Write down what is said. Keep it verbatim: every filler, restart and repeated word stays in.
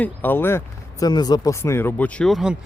Але це не запасний робочий орган.